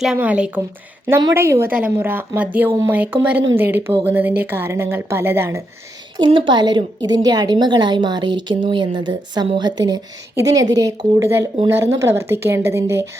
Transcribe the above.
അസ്സലാമു അലൈക്കും. നമ്മുടെ യുവതലമുറ മദ്യവും മയക്കുമരുന്നും തേടി പോകുന്നതിന്റെ കാരണങ്ങൾ പലതാണ്. ഇന്ന് പലരും ഇതിന്റെ അടിമകളായി മാറിയിരിക്കുന്നു എന്നത് സമൂഹത്തിന് ഇതിനെതിരെ കൂടുതൽ ഉണർന്നു പ്രവർത്തിക്കേണ്ടതിന്റെ.